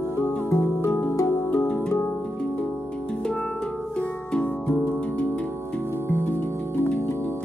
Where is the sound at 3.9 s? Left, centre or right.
Centre.